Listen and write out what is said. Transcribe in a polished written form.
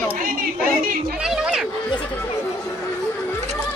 আমি নেবো না।